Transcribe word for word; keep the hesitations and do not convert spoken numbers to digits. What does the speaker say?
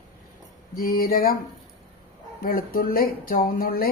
ജീരകം, വെളുത്തുള്ളി, ചുവന്നുള്ളി.